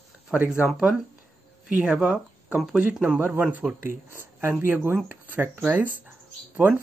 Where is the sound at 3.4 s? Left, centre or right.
Right.